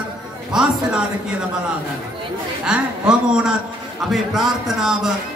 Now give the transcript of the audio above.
Pass වෙලාද කියලා බලා ගන්න. ඈ කොහොම වුණත් අපේ ප්‍රාර්ථනාව.